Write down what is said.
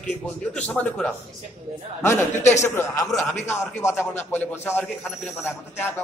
केही बोलिदियो, त्यो सामान्य कुरा हो होइन। त्यो त एक्सेप्ट। हाम्रो हामी कहाँ अर्कै वातावरणमा पलेको छ, अर्कै खानापिना बनाएको छ, त्यहाँ।